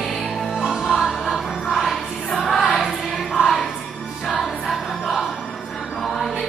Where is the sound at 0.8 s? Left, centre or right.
Centre.